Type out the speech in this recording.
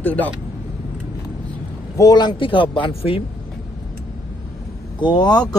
Tự động, vô lăng tích hợp bàn phím, có.